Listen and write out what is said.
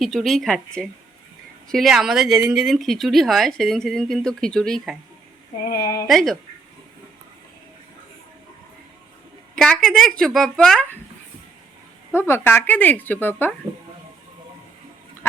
খিচুড়িই খাচ্ছে। আসলে আমাদের যেদিন যেদিন খিচুড়ি হয় সেদিন সেদিন কিন্তু খিচুড়িই খায়, তাই তো? কাকে দেখছো পাপা? পাপা কাকে দেখছো পাপা?